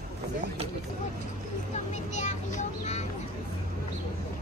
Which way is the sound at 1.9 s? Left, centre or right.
Left.